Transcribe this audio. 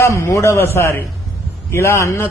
మూడవసారి ఇలా అన్న.